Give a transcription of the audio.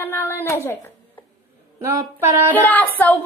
Ale neřek. No, paráda. Krása.